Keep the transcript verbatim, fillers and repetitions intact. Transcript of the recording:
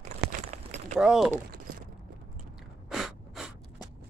Bro.